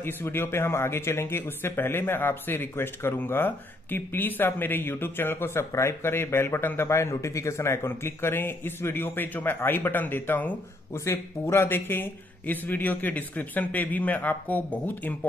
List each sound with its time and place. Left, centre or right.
0.0 s speech: left
10.9 s speech: left